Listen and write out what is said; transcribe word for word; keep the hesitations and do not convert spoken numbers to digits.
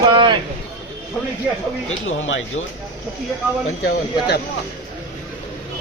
કેટલું હમાય જો? પંચાવન પચાસ.